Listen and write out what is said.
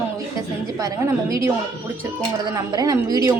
உங்கள் வீட்டில் செஞ்சு பாருங்கள். நம்ம வீடியோ உங்களுக்கு பிடிச்சிருக்குங்கிறத நம்புகிறேன். நம்ம வீடியோ.